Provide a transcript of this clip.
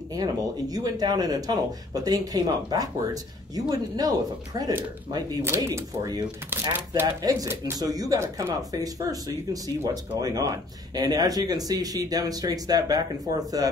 Animal and you went down in a tunnel, but then came out backwards, you wouldn't know if a predator might be waiting for you at that exit. And so you got to come out face first so you can see what's going on. And as you can see, she demonstrates that back and forth.